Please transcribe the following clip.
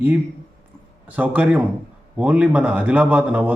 ఈ సౌకర్యం ఓన్లీ మన ఆదిలాబాద్.